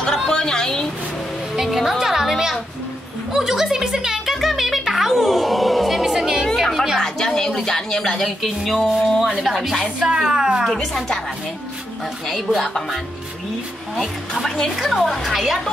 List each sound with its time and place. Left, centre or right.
0.3 s a sound: centre
1.6 s music: centre
3.3 s a woman's voice: centre
4.3 s music: centre
6.4 s music: centre
7.0 s a sound: centre
9.4 s a woman's voice: centre
9.9 s a woman's voice: centre
10.7 s a woman's voice: centre
12.4 s a woman's voice: centre
14.8 s a woman's voice: centre